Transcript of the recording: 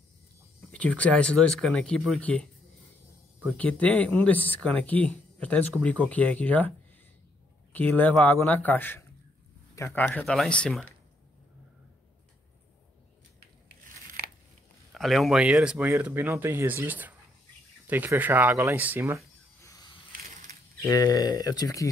Eu tive que serrar esses dois canos aqui, por quê? Porque tem um desses canos aqui, eu até descobri qual que é aqui já, que leva água na caixa. Que a caixa tá lá em cima. Ali é um banheiro, esse banheiro também não tem registro. Tem que fechar a água lá em cima. Eu tive que